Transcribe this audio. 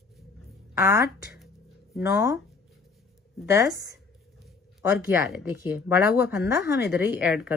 8, 9, 10 और 11। देखिए बढ़ा हुआ फंदा हम इधर ही ऐड कर।